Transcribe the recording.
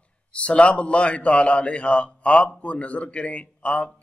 सलामुल्लाहि ताला अलैहा आपको नज़र करें। आप।